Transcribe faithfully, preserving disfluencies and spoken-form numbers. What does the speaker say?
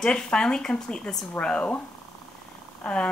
Did finally complete this row. Um,